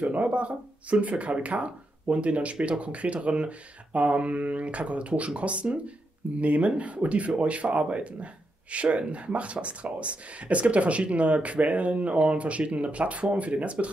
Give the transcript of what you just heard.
Erneuerbare, 5 für KWK und den dann später konkreteren kalkulatorischen Kosten nehmen und die für euch verarbeiten. Schön, macht was draus. Es gibt ja verschiedene Quellen und verschiedene Plattformen für den Netzbetrieb.